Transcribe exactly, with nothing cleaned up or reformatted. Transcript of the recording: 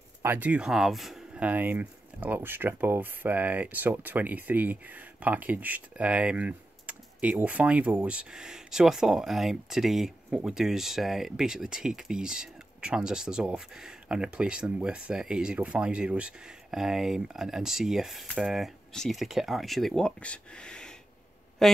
I do have um, a little strip of uh, S O T twenty-three packaged um, eight oh five ohs. So I thought um, today what we'd do is uh, basically take these transistors off and replace them with uh, eight zero five zeros, um, and, and see if uh, see if the kit actually works.